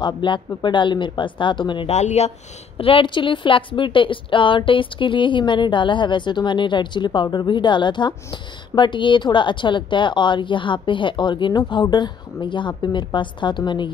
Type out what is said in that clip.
आप black pepper डालें, मेरे पास था तो मैंने डाल लिया। Red chilli flakes भी टेस्ट के लिए ही मैंने डाला है, वैसे तो मैंने red chilli powder भी डाला था, बट ये थोड़ा अच्छा लगता है। और यहाँ पे है ऑर्गेनो पाउडर, यहाँ पे मेरे पास था तो मैंने।